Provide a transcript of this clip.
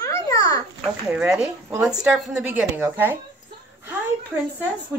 Okay, ready? Well, let's start from the beginning, okay? Hi, Princess. Would